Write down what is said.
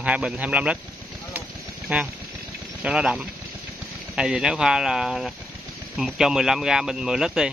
Hai bình 25 lít ha, cho nó đậm. Đây thì nếu pha là 115 gram bình 10 lít đi.